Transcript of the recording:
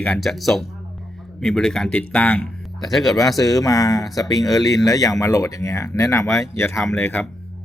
การจัดส่ง มีบริการติดตั้ง แต่ถ้าเกิดว่าซื้อมาสปริง Öhlins แล้วอยากมาโหลดอย่างเงี้ย แนะนำว่าอย่าทำเลยครับ